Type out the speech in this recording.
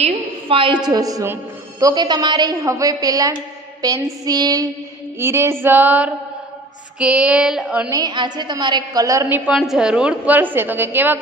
5 જોશું. તો કે તમારે હવે પહેલાં pencil, eraser, scale અને આજે તમારે કલરની પણ જરૂર પડશે. તો કે કેવા?